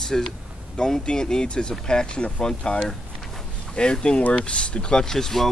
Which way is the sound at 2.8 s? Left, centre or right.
Centre.